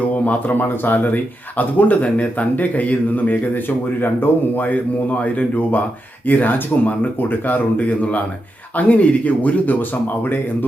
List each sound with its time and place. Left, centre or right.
0.3 s speech: left